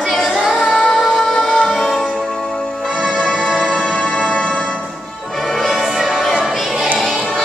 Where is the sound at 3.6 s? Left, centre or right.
Centre.